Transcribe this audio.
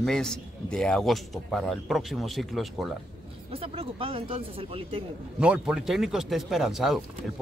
Mes de agosto para el próximo ciclo escolar. ¿No está preocupado entonces el Politécnico? No, el Politécnico está esperanzado.